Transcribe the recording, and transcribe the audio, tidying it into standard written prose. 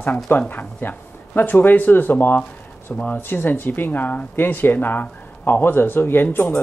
上断糖这样。那除非是什么什么精神疾病啊、癫痫啊，或者是严重的。